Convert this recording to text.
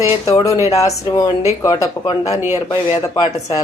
తోడు నీడ ఆశ్రమం అండి, కోటప్పకొండ నియర్ బై వేద పాఠశాల.